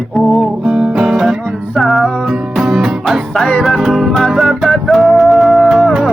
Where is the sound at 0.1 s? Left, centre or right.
Centre.